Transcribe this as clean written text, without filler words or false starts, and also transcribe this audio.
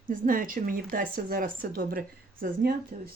Не знаю, чи мені вдасться зараз це добре зазняти. Ось.